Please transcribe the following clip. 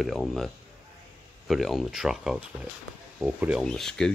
Put it on the truck, I expect, or put it on the scooter.